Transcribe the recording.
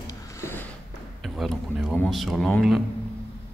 Et voilà, donc on est vraiment sur l'angle.